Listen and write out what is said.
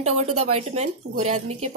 Over to the white man, गोरे आदमी के।